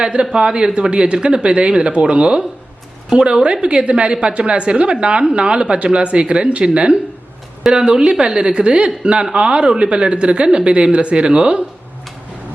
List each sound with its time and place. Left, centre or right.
0.0 s speech: right